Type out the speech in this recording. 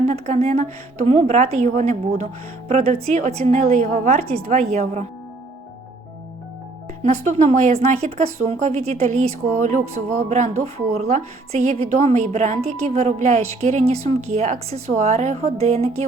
Тканина, тому брати його не буду. Продавці оцінили його вартість 2 євро. Наступна моя знахідка – сумка від італійського люксового бренду Furla. Це є відомий бренд, який виробляє шкіряні сумки, аксесуари, годинники.